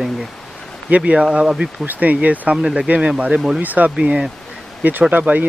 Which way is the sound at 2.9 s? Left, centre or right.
Right.